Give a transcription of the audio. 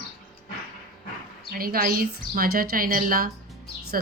आणि गाईज, माझ्या चॅनलला.